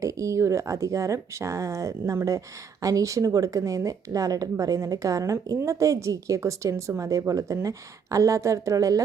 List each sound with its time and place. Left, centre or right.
0.0 s a woman's voice: right